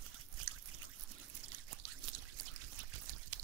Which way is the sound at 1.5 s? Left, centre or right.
Right.